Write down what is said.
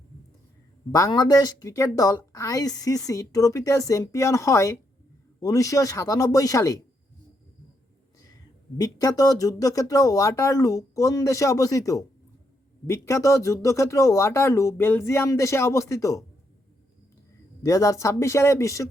Bangladesh cricket দল ICC ট্রফিতে champion হয় 1997 সালে। বিখ্যাত যুদ্ধক্ষেত্র ওয়াটারলু কোন দেশে অবস্থিত? বিখ্যাত যুদ্ধক্ষেত্র ওয়াটারলু বেলজিয়াম দেশে অবস্থিত। 2026 সালে বিশ্ব।